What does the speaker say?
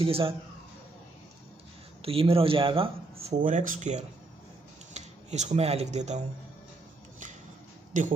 के साथ, तो ये मेरा हो जाएगा 4x square. इसको मैं यहाँ लिख देता हूँ। देखो।